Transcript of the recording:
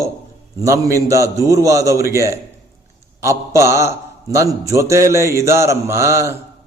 ನಮ್ಮಿಂದ ದೂರವಾದವರಿಗೆ. ಅಪ್ಪ ನನ್ನ ಜೊತೆಯಲ್ಲೇ ಇದಾರಮ್ಮ.